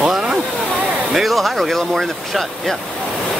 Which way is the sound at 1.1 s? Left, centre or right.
Centre.